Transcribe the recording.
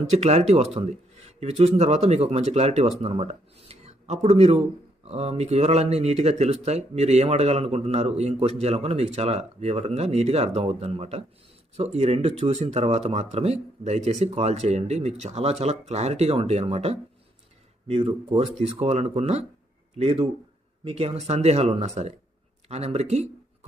మంచి క్లారిటీ వస్తుంది. ఇవి చూసిన తర్వాత మీకు ఒక మంచి క్లారిటీ వస్తుంది అనమాట. అప్పుడు మీరు మీకు వివరాలన్నీ నీట్గా తెలుస్తాయి. మీరు ఏం అడగాలనుకుంటున్నారు, ఏం క్వశ్చన్ చేయాలనుకున్నా మీకు చాలా వివరంగా నీట్గా అర్థం అవుతుంది అనమాట. సో ఈ రెండు చూసిన తర్వాత మాత్రమే దయచేసి కాల్ చేయండి. మీకు చాలా చాలా క్లారిటీగా ఉంటాయి అనమాట. మీరు కోర్స్ తీసుకోవాలనుకున్నా లేదు మీకు ఏమైనా సందేహాలు ఉన్నా సరే ఆ నెంబర్కి.